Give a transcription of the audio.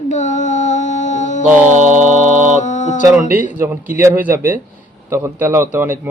দদ। উচ্চারণটি যখন ক্লিয়ার হয়ে যাবে তখন তেলাওয়াতে অনেক।